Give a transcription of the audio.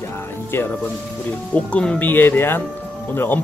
야, 이게 여러분 우리 옥금비에 대한 오늘.